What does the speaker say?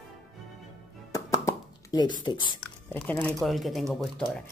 Lipsticks. Pero este no es el color que tengo puesto ahora.